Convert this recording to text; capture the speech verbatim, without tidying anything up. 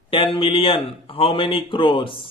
Ten million how many crores?